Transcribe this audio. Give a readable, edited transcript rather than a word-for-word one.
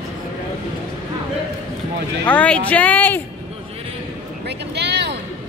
Come on, Jay. All right, Jay. Break him down.